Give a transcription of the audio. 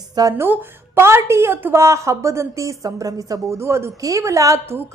ಅನ್ನು ಪಾರ್ಟಿ ಅಥವಾ ಹಬ್ಬದಂತೆ ಸಂಭ್ರಮಿಸಬಹುದು. ಅದು ಕೇವಲ ತೂಕ.